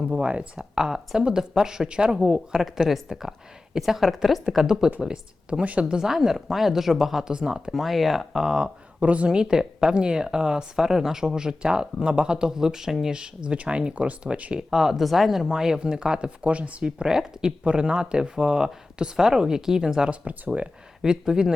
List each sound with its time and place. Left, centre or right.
0.1 s speech: right
0.5 s speech: centre
2.5 s speech: centre
4.5 s speech: centre
7.7 s speech: centre
9.0 s speech: right
9.3 s speech: centre
13.1 s speech: centre
14.7 s speech: centre
20.1 s speech: right
21.0 s speech: centre